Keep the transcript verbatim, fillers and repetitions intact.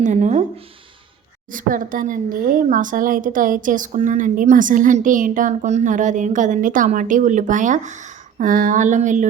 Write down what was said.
నేను పెడతానండి. మసాలా అయితే తయారు చేసుకున్నానండి. మసాలా అంటే ఏంటో అనుకుంటున్నారు, అదేం కాదండి. టమాటీ, ఉల్లిపాయ, అల్లం వెల్లుల్లి.